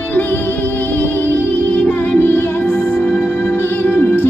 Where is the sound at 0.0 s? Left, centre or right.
Left.